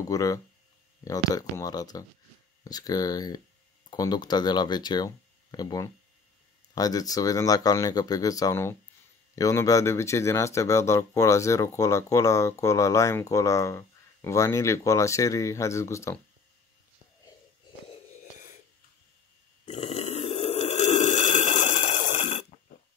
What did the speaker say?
Gură. Ia uite cum arată. Deci că conducta de la WC e bun. Haideți să vedem dacă alunecă pe gât sau nu. Eu nu beau de obicei din astea, beau doar cola zero, cola cola, cola lime, cola vanilie, cola cherry. Haideți să gustăm.